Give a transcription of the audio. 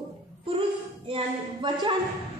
पुरुष यानी वचन।